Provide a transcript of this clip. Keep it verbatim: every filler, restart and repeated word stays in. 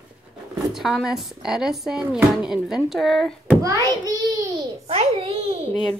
Thomas Edison, Young Inventor. Why these? Why these? The